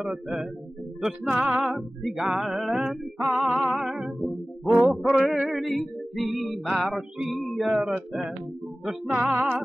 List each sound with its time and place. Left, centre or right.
0.0 s music: centre
1.3 s music: right
1.6 s music: centre
7.7 s music: centre